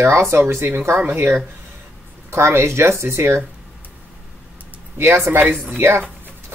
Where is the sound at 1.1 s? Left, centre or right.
Right.